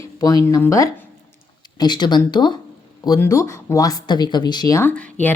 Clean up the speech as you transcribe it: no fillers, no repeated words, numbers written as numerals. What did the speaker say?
Point number ಎಷ್ಟು ಬಂತು? ಒಂದು ವಾಸ್ತವಿಕ ವಿಷಯ.